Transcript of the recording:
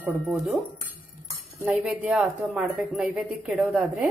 ಕೊಡ್ಬೋದು. ನೈವೇದ್ಯ ಅಥವಾ ಮಾಡ್ಬೇಕು, ನೈವೇದ್ಯಕ್ಕೆ ಇಡೋದಾದ್ರೆ.